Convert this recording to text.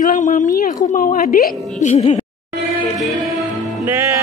Bilang mami aku mau adik. Dah.